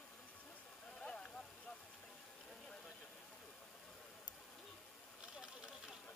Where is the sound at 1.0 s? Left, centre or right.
Left.